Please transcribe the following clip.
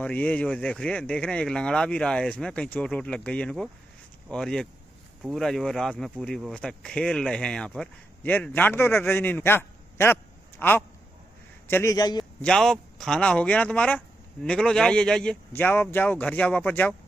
और ये जो देख रहे हैं एक लंगड़ा भी रहा है इसमें, कहीं चोट वोट लग गई है इनको। और ये पूरा जो है रात में पूरी व्यवस्था खेल रहे हैं यहाँ पर। ये डांट दो रजनी, क्या चलो आओ, चलिए जाइए, जाओ, अब खाना हो गया ना तुम्हारा, निकलो, जाइए जाइए, जाओ अब, जाओ घर जाओ, वापस जाओ।